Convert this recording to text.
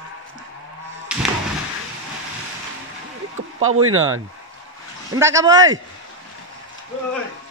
Kepa boy nan. Enda ka, boy?